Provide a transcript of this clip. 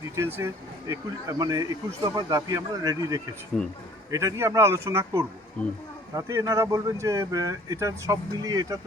ডিটেলসে 21 দফা দাবি আমরা রেডি রেখেছি, এটা নিয়ে আমরা আলোচনা করব। তাতে এনারা বলবেন যে এটা সব মিলিয়ে এটা তো।